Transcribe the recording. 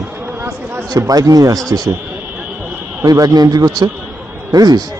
সে bike নিয়ে আসছে, সে ওই বাইক নিয়ে এন্ট্রি করছে, দেখেছিস?